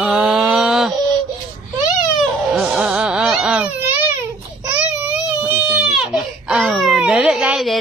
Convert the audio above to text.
Ah. Ah, ah, ah, ah, ah. Oh, dali, dali.